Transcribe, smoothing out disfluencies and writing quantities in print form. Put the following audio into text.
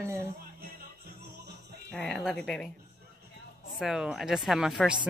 All right, I love you, baby. So I just had my first